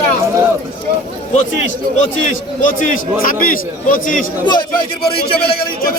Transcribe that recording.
25 25 25 26 25।